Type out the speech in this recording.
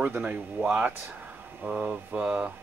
More than a watt of